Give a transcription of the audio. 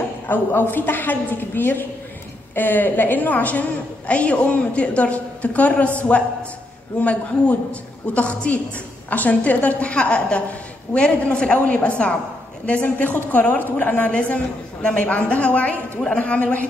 أو في تحدي كبير، لأنه عشان اي ام تقدر تكرس وقت ومجهود وتخطيط عشان تقدر تحقق ده، وارد انه في الأول يبقى صعب. لازم تاخد قرار تقول أنا لازم، لما يبقى عندها وعي تقول أنا هعمل واحد.